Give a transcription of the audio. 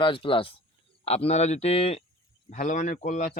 রাজ plus. আপনারা যদি ভালো মানের করলা।